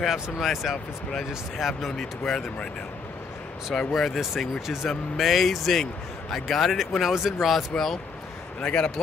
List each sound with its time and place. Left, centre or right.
0.0 s speech: centre
3.9 s speech: centre
8.5 s speech: left